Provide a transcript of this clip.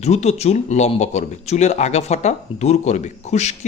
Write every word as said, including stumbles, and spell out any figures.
দ্রুত চুল লম্বা করবে, চুলের আগা ফাটা দূর করবে, খুশকি।